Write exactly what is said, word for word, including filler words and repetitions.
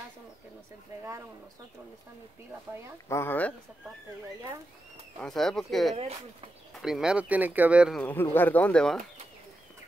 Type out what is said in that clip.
Lo que nos entregaron nosotros, donde está mi pila para allá. Vamos a ver. Esa parte de allá. Vamos a ver porque ver, primero tiene que haber un lugar donde va.